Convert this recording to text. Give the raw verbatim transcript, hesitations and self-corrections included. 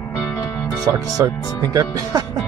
Só que só você tem que apertar.